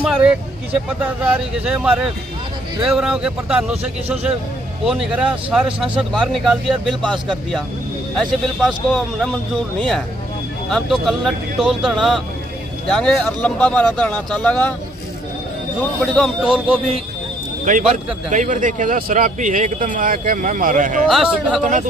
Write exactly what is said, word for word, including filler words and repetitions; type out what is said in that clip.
हमारे किसी पदाधिकारी किसी हमारे ड्राइवरों के प्रधानों से किसी से वो नहीं करा, सारे सांसद बाहर निकाल दिया और बिल पास कर दिया। ऐसे बिल पास को हमने मंजूर नहीं है। हम तो कल टोल धरना जाएंगे और लंबा हमारा धरना चलेगा। जरूरत पड़ी तो हम टोल को भी कई बार कई बार देखे जा शराब भी है एकदम आके मैं मारा है। हाँ, उतना।